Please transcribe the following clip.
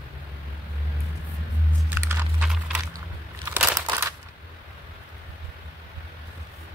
(no speech)